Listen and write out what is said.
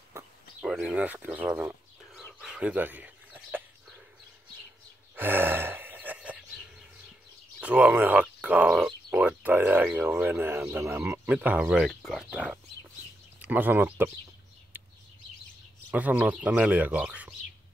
Vedin äsken saatana sitäkin. Suomi hakkaa voittaa jääkiekon Venäjän tänään. Mitähän veikkaa tähän? Mä sanon, että 4-2.